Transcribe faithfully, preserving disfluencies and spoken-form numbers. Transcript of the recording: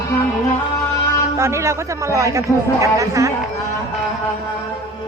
ตอนนี้เราก็จะมาลอยกระทงกันนะคะ